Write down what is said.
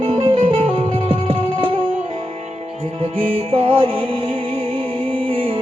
જિંદગી કરી.